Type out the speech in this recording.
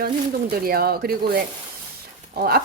행동들이요. 그리고 왜